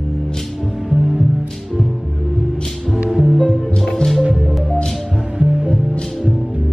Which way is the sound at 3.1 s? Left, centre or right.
Centre.